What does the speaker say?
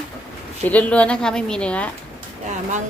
เห็ดล้วนๆนะคะ ไม่มีเนื้อ จ้าบาง